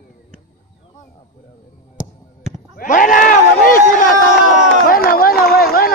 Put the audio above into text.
Buena, buenísima, cabrón. Buena, buena, güey, buena.